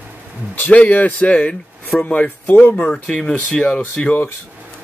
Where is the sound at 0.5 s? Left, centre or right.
Left.